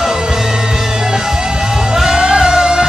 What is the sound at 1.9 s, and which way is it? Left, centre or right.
Music, centre.